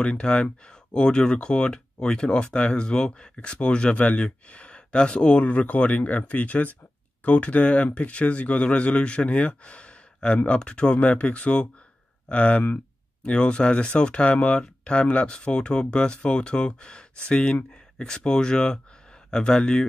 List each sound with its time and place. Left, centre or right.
0.0 s speech: centre